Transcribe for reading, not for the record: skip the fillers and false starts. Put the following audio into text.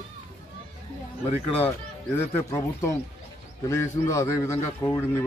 మరి ఇక్కడ ఏదైతే ప్రభుత్వం తెలియజేసిందో అదేవిధంగా కోవిడ్.